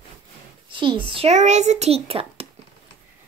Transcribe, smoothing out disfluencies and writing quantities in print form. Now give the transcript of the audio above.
She sure is a teacup.